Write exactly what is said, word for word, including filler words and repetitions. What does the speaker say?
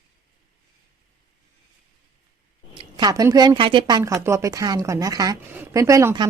ค่ะเพื่อนๆคะเจ๊ปานขอตัวไปทานก่อนนะคะ เพื่อนๆลองทำ